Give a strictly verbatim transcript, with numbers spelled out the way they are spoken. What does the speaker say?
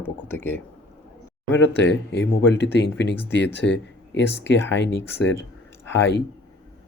পক্ষ থেকে। ক্যামেরাতে এই মোবাইলটিতে ইনফিনিক্স দিয়েছে এসকে হাইনিক্সের হাই।